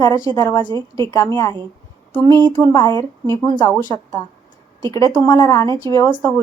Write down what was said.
घराचे दरवाजे रिकामे आहे. तुम्ही इथून बाहेर निघून जाऊ शकता. तिकडे तुम्हाला राहण्याची व्यवस्था होईल.